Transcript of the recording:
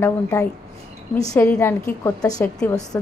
ఉంటాయి. మీ శరీరానికి కొత్త శక్తి వస్తుంది.